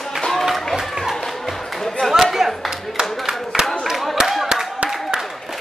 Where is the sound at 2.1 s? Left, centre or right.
Centre.